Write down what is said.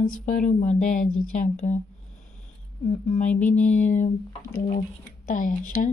Sfărâmă, de-aia ziceam că mai bine o tai așa.